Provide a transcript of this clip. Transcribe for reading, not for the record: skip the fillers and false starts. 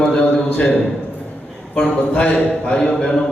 જવા જેવું છે નહીં, પણ બધાએ ભાઈઓ બહેનો.